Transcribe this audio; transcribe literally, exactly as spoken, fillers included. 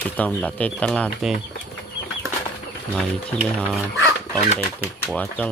Thì tôm là tê ta la tê rồi thì là họ tôm đầy từ của cho.